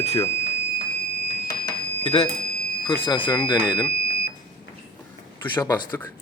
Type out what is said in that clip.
Ötüyor. Bir de PIR sensörünü deneyelim. Tuşa bastık.